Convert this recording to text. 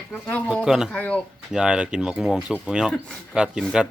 พักก่อนนะ ยายเรากินหมกม่วงสุกพี่น้อง กัดกินกัด